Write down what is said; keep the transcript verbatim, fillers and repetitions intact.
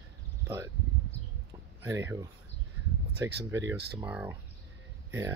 But anywho, I'll take some videos tomorrow. And